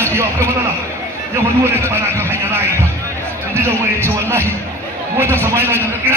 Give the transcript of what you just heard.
Yau akwai matsala. Yau wani wani taɓa na kan hanya za a yi ta. In ji janwa ya ce wallahi motar sama yana da.